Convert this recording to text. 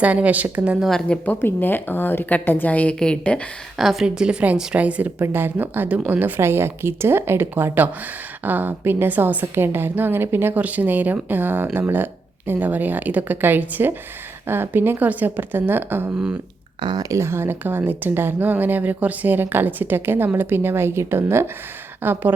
വിശക്കുന്നെന്ന് പറഞ്ഞപ്പോൾ പിന്നെ ഒരു കട്ടൻ ചായയൊക്കെ ഇട്ട് ഫ്രിഡ്ജിൽ ഫ്രഞ്ച് ഫ്രൈസ് ഇരിപ്പുണ്ടായിരുന്നു, അതും ഒന്ന് ഫ്രൈ ആക്കിയിട്ട് എടുക്കുക കേട്ടോ. പിന്നെ സോസൊക്കെ ഉണ്ടായിരുന്നു. അങ്ങനെ പിന്നെ കുറച്ച് നേരം നമ്മൾ എന്താ പറയുക ഇതൊക്കെ കഴിച്ച് പിന്നെ കുറച്ച് അപ്പുറത്തുനിന്ന് ഇൽഹാനൊക്കെ വന്നിട്ടുണ്ടായിരുന്നു. അങ്ങനെ അവർ കുറച്ച് നേരം കളിച്ചിട്ടൊക്കെ നമ്മൾ പിന്നെ വൈകിട്ടൊന്ന്.